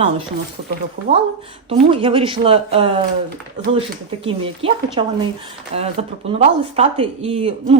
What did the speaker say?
Знали, що нас фотографували, тому я вирішила залишити такими, як є, хоча вони запропонували стати і, ну,